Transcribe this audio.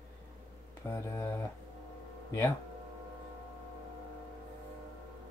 But yeah.